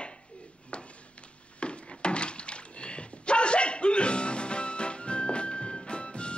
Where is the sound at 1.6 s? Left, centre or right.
Left.